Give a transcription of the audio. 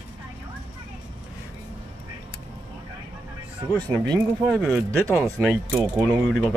すごいですね。ビンゴ5出たんですね、一等この売り場。